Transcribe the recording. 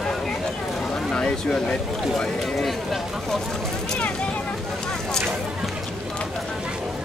Anna ei syö lettua, ei.